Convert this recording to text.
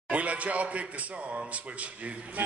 We let y'all pick the songs, which you.